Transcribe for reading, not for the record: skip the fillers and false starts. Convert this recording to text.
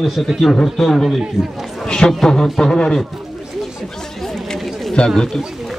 Таким гуртом великим, щоб поговорити. Так, готов.